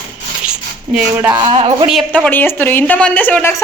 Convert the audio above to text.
దేవుడా, ఒకటి చెప్తే ఒకటి చేస్తారు. ఇంతమంది చూడ నాకు.